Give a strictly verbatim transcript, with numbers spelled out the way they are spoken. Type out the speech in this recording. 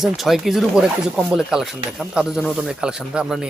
ছয় কেজির উপরে কিছু কম্বলের কালেকশন দেখান, তাদের জন্য নতুন এই কালেকশনটা আমরা নিয়ে।